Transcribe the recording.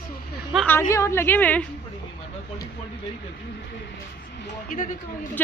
हाँ आगे और लगे हुए हैं। इधर देखो।